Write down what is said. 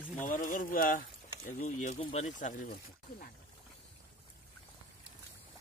মোবারকর ফুয়া এগু ইয়ে কোম্পানির চাকরি করতো।